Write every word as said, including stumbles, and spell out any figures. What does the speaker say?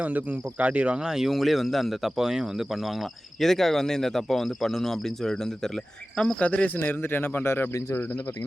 வந்து இப்போ காட்டிடுவாங்களாம். இவங்களே வந்து அந்த தப்பையும் வந்து பண்ணுவாங்களாம். எதுக்காக வந்து இந்த தப்பை வந்து பண்ணணும் அப்படின்னு சொல்லிட்டு வந்து தெரில. நம்ம கதிரேசன் இருந்துட்டு என்ன பண்ணுறாரு அப்படின்னு சொல்லிட்டு வந்து பார்த்திங்கன்னா.